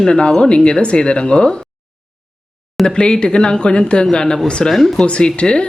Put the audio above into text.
நாவோ நீங்கள் இதை செய்திடுங்கோ. இந்த பிளேட்டுக்கு நான் கொஞ்சம் தேங்காய் எண்ணெய் பூசுறேன். பூசிட்டு.